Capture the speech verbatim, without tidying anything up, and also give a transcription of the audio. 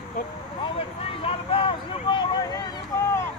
All the trees out of bounds. New ball right here. New ball.